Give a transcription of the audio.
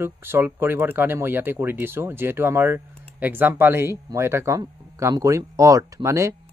Solve কৰিবৰ কাৰণে মই ইয়াতে কৰি দিছোঁ। যিহেতু আমাৰ এক্সাম পালেহি, মই এটা কাম কৰিম। অৰ্থ মানে।